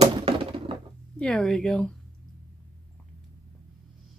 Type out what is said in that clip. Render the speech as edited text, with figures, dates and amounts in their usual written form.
There we go.